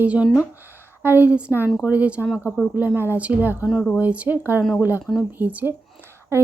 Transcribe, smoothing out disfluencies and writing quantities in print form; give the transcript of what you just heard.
এই জন্য। আর এই যে স্নান করে যে জামা কাপড়গুলো মেলা ছিল এখনও রয়েছে, কারণ ওগুলো এখনও ভিজে। আর।